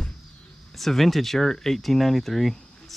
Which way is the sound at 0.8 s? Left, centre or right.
Centre.